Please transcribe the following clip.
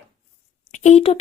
এই।